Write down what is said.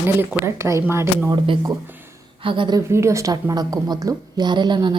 ಮನೇಲಿ ಕೂಡ ಟ್ರೈ ಮಾಡಿ ನೋಡಬೇಕು. ಹಾಗಾದರೆ ವಿಡಿಯೋ ಸ್ಟಾರ್ಟ್ ಮಾಡೋಕ್ಕೂ ಮೊದಲು ಯಾರೆಲ್ಲ ನನ್ನ